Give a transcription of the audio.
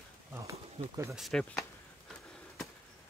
Wow, look at the steps.